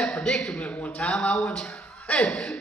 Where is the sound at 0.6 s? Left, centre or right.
Left.